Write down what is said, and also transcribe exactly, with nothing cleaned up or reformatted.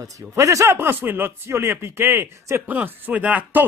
Yo. Frères et sœurs, prendre soin de l'autre, si yo li impliqué, c'est prendre soin dans la.